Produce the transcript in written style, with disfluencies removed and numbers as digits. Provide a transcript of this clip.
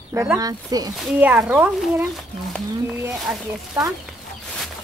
¿Verdad? Ajá, sí. Y arroz, miren. Y aquí está.